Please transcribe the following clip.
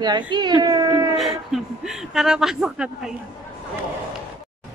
We are here! Tara, pasok na tayo.